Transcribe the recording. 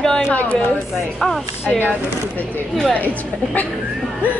Going like this. I was like, oh shoot. I know this is a dude. He went.